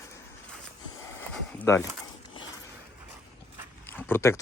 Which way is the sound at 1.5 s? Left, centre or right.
Centre.